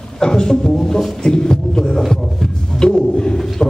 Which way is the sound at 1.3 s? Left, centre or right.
Centre.